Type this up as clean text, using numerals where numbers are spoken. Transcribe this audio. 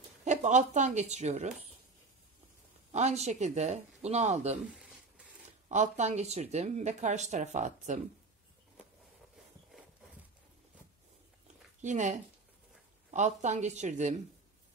Hep alttan geçiriyoruz. Aynı şekilde bunu aldım. Alttan geçirdim ve karşı tarafa attım. Yine alttan geçirdim.